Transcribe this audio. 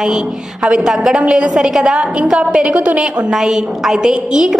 అవి తగ్గడం లేదు సరికదా, ఇంకా పెరుగుతూనే ఉన్నాయి. అయితే ఈ